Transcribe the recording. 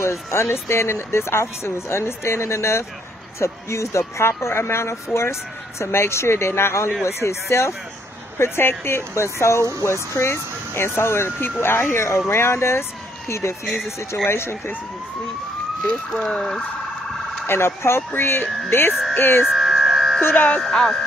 Was understanding, this officer was understanding enough to use the proper amount of force to make sure that not only was himself protected, but so was Chris, and so were the people out here around us. He defused the situation. Chris is asleep. This was an appropriate, this is kudos off.